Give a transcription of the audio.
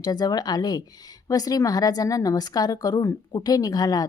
जवळ आले व श्री महाराजांना नमस्कार करून कुठे निघालात?